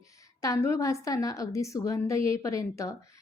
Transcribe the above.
तांदूळ भाजताना अगदी सुगंध येईपर्यंत.